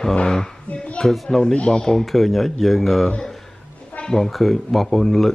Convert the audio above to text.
គឺនៅនេះបងប្អូនឃើញហើយយើងបងឃើញបងប្អូន។